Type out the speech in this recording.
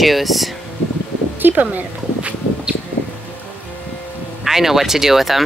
Shoes. Keep them in a pool. I know what to do with them.